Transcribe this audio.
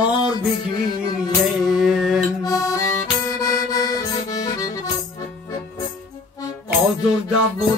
بگیریم. آزرده.